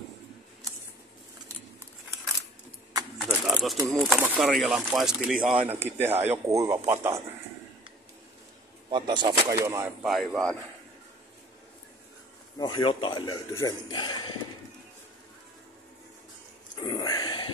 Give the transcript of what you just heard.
Otetaan tuosta nyt muutama Karjalan paistiliha ainakin, tehdään joku hyvä patasafka jonain päivään. No jotain löytyi sentään.